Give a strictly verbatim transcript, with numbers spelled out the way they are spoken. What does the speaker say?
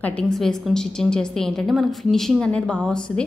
Cuttings వేసుకుని stitching చేస్తే ఏంటంటే మనకు ఫినిషింగ్ అనేది బాగా వస్తుంది.